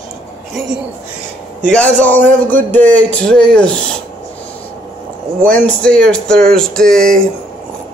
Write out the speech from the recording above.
You guys all have a good day. Today is Wednesday or Thursday.